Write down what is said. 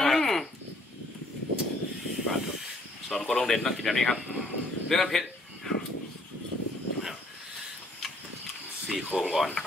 ส่วนคนลงเด่นต้องกินแบบนี้ครับ เรื่องเผ็ด ซี่โครงอ่อน